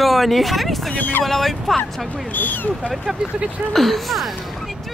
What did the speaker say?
Hai visto che mi volava in faccia quello? Scusa, perché ha visto che ce l'avevo in mano.